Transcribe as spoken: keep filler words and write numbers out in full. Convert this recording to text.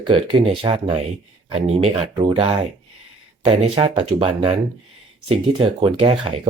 เกิดขึ้นในชาติไหน อันนี้ไม่อาจรู้ได้ แต่ในชาติปัจจุบันนั้น สิ่งที่เธอควรแก้ไขก็